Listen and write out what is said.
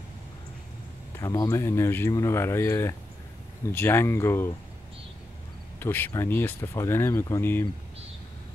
تمام انرژیمون رو برای جنگ و دشمنی استفاده نمی کنیم.